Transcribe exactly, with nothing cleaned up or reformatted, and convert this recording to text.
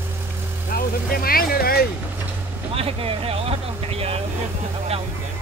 Đâu thêm cái máy nữa đi. Máy kia đâu có chạy về đâu.